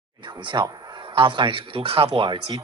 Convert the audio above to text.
成效。阿富汗首都喀布尔及。